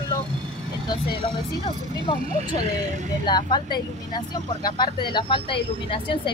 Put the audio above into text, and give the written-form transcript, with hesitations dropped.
Entonces los vecinos sufrimos mucho de la falta de iluminación, porque aparte de la falta de iluminación se